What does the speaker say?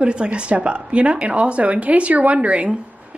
But it's like a step up, you know? And also, in case you're wondering,